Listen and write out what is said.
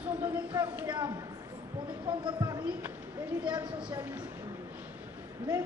Sont donnés corps et âme pour défendre Paris et l'idéal socialiste. Mais